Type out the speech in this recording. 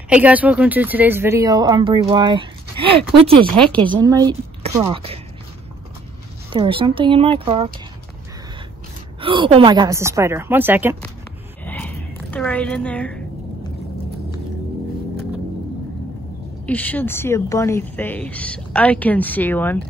Hey guys, welcome to today's video. I'm Bree Y. What the heck is in my crock? There is something in my crock. Oh my god, it's a spider. 1 second. They're right in there. You should see a bunny face. I can see one.